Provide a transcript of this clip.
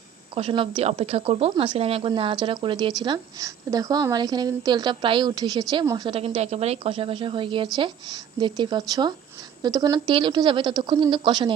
কষানো অবধি অপেক্ষা করব। মাঝখানে আমি একবার নাড়াচাড়া করে দিয়েছিলাম। তো দেখো আমার এখানে কিন্তু তেলটা প্রায় উঠে এসেছে, মশলাটা কিন্তু একেবারেই কষা কষা হয়ে গিয়েছে, দেখতেই পাচ্ছ। যতক্ষণ না তেল উঠে যাবে ততক্ষণ কিন্তু কষানো।